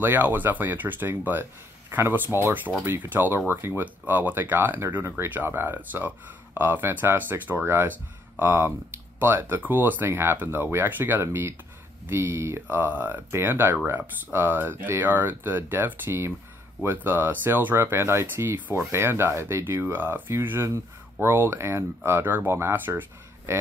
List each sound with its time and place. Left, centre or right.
0.0 s speech: right